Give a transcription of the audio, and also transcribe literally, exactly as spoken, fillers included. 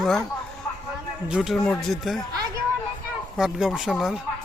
জুটের মসজিদে পাট গবেষণার।